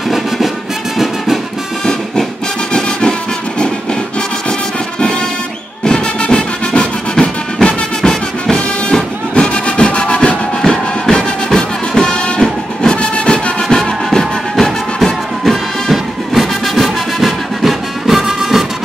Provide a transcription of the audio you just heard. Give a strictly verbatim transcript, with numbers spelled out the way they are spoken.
(no speech)